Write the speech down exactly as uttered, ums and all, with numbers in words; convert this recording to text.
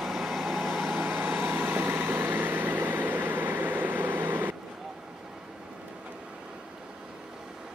(no speech)